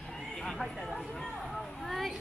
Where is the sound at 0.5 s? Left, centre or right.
Centre.